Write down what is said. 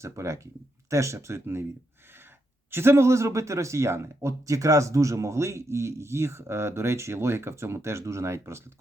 Це поляки. Теж абсолютно не вірю. Чи це могли зробити росіяни? От якраз дуже могли, і їх, до речі, логіка в цьому теж дуже навіть прослідковується.